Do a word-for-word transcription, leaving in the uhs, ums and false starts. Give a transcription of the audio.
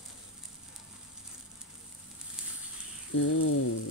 Oh.